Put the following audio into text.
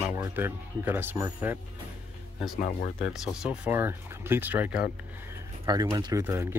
Not worth it. We got a Smurfette. That's not worth it. So far, complete strikeout. I already went through the